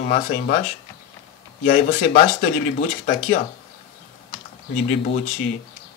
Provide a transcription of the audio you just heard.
Massa aí embaixo. E aí você baixa o teu LibreBoot que tá aqui, ó. LibreBoot.